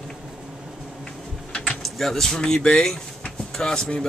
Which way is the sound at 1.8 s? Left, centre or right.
Centre.